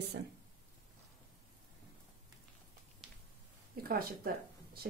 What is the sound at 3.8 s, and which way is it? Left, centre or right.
Speech, right.